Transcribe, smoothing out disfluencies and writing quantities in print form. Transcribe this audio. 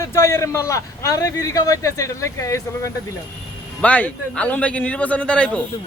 জয়ের মালা আরে ফিরি কামাইতেছে, এটা লেখা এই স্লোগানটা দিলাম। ভাই, আলম ভাই কি নির্বাচনে দাঁড়াইবো?